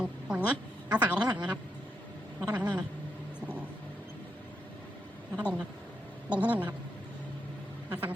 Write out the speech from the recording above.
ห่วงเนี้ยเอาสายไปข้างหลังนะครับ แล้วก็มาข้างหน้านะ แล้วก็ดึงครับ ดึงให้แน่นนะครับ สำ